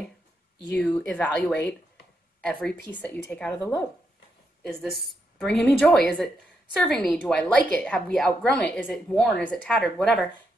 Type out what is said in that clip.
You evaluate every piece that you take out of the load. Is this bringing me joy? Is it serving me? Do I like it? Have we outgrown it? Is it worn? Is it tattered? Whatever.